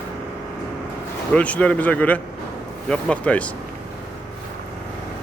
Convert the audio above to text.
Ölçülerimize göre yapmaktayız.